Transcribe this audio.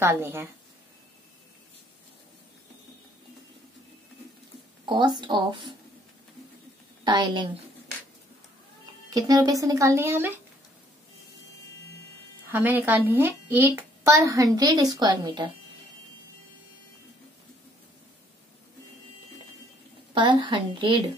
निकालनी है। Cost of tiling कितने रुपए से निकालनी है हमें? हमें निकालनी है 8 पर 100 स्क्वायर मीटर, पर 100।